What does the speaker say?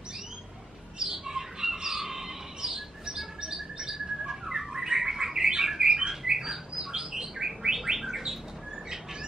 (no speech)